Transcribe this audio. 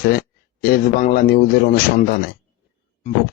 S Bangla নিউজের অনুসন্ধানে।